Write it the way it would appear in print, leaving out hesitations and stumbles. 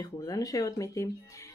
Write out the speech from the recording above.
خوردنش یاد میتیم.